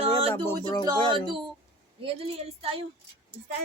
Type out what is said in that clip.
Ano yan, mabobrong ko yan, oh. Kaya dali, alis tayo. Alis tayo.